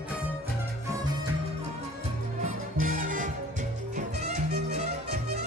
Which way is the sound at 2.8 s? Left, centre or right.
Right.